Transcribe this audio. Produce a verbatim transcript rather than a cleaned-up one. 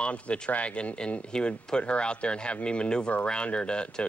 Mom to the track, and, and he would put her out there and have me maneuver around her to, to,